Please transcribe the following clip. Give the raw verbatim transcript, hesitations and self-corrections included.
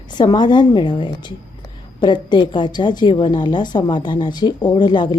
समाधान मिळवण्याची. प्रत्येकाच्या जीवनाला समाधानाची ओढ लागली.